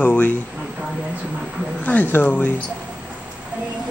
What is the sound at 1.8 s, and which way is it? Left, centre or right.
Speech, left.